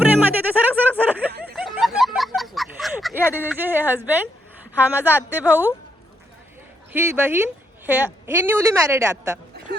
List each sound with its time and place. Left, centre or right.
0.1 s music: centre
1.3 s snicker: right
1.5 s a sound: centre
4.7 s a woman's voice: centre
6.9 s a woman's voice: centre